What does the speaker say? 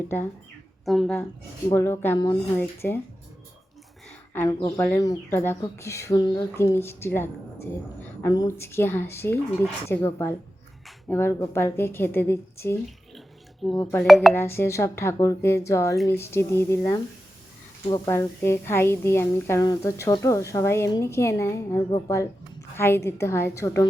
এটা তোমরা বলো কেমন হয়েছে। আর গোপালের মুখটা দেখো কি সুন্দর, কি মিষ্টি লাগছে, আর মুচকি হাসি দিচ্ছে গোপাল। এবার গোপালকে খেতে দিচ্ছি। গোপালের গ্লাসে সব ঠাকুরকে জল মিষ্টি দিয়ে দিলাম। গোপালকে খাইয়ে দিই আমি, কারণ ও তো ছোটো, সবাই এমনি খেয়ে নেয়, আর গোপাল খাইয়ে দিতে হয় ছোটো।